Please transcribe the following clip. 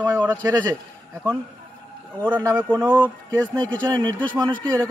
সময় ওরা ছেড়েছে। এখন ওর নামে কোনো কেস নেই, কিছু নেই, নির্দোষ মানুষকে এরকম।